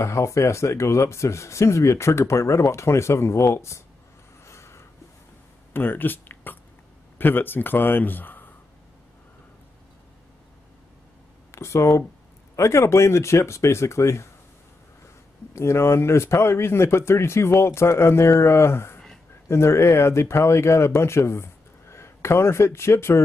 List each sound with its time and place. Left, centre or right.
0.0 s speech: left
4.5 s a sound: left
5.7 s a man's voice: left
11.5 s speech: left
15.5 s speech: left